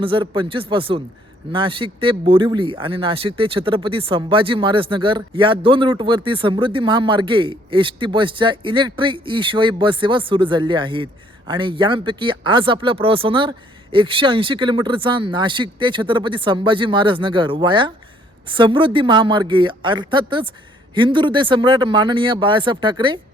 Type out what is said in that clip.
2025पासून नाशिक ते बोरिवली आणि नाशिक ते छत्रपती संभाजी महाराज नगर या दोन रूटवरती समृद्धी महामार्गे ST बसच्या इलेक्ट्रिक ई शिवाई बस सेवा सुरू झाली आहेत. आणि यापैकी आज आपला प्रवास होणार 180 किलोमीटरचा नाशिक ते छत्रपती संभाजी महाराज नगर वाया समृद्धी महामार्गे, अर्थातच हिंदू हृदय सम्राट माननीय बाळासाहेब ठाकरे.